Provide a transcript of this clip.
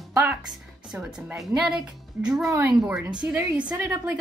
box. So it's a magnetic drawing board. And see there, you set it up like